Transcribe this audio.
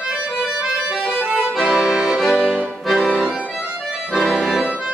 (no speech)